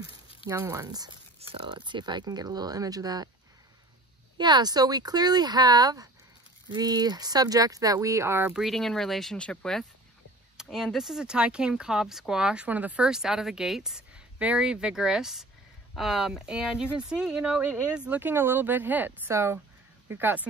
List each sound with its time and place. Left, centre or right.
0.5 s speech: centre
4.4 s speech: centre